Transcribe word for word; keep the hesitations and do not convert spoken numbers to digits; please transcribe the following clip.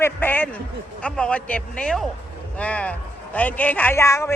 ไม่เป็นเขาบอกว่าเจ็บนิ้วเออแต่กางเกงขายาวก็ไม่